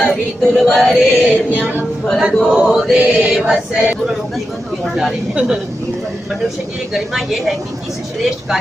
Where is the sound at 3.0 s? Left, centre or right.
Right.